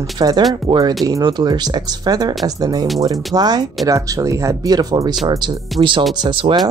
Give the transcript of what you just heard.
Feather, or the Noodler's Xfeather, as the name would imply. It actually had beautiful results as well.